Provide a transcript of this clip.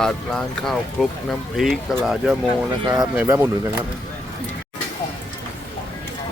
ร้านข้าวคลุกน้ำพริกตลาดยะโมนะครับไงแวะมาอุดหนุนกันครับ